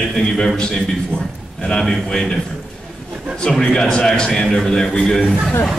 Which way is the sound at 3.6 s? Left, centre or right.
Centre.